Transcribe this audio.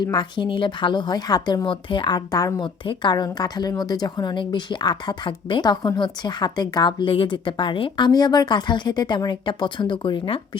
মাখিয়ে নিলে ভালো হয় হাতের মধ্যে আর দার মধ্যে, কারণ কাঁঠালের মধ্যে যখন অনেক বেশি আঠা থাকবে তখন হচ্ছে হাতে গাব লেগে যেতে পারে। আমি আবার কাঁঠাল খেতে তেমন একটা পছন্দ করি না।